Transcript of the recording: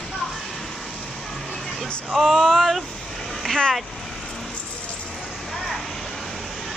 It's all hat.